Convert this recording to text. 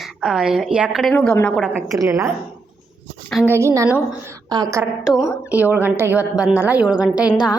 ಯಾವ ಕಡೆಯೂ ಗಮನ ಕೊಡೋಕೆ ಆಗ್ತಿರ್ಲಿಲ್ಲ. ಹಾಗಾಗಿ ನಾನು ಕರೆಕ್ಟು 7 ಗಂಟೆಗೆ ಇವತ್ತು ಬಂದ್ನಲ್ಲ, 7 ಗಂಟೆಯಿಂದ.